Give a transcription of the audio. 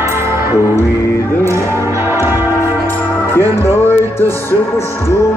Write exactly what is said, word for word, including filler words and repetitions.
Ruído que a noite a seu costume.